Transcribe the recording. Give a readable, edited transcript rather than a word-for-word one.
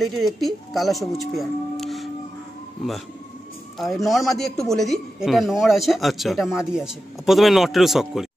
একটি কালো সবুজ পেয়ার। বাহ। আর নর মাদি একটু বলে দিই, এটা নর আছে, আচ্ছা। এটা মাদি আছে। প্রথমে নটটারও শখ করি।